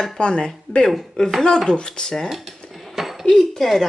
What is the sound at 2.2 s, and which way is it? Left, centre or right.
Speech, centre.